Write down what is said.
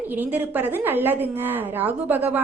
இணைந்திருப்பது நல்லதுங்க. ராகு பகவான்.